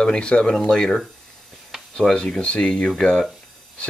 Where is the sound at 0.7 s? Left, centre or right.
Centre.